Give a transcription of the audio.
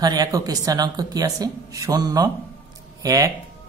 একক স্থানাঙ্ক কি আছে? 0, 1।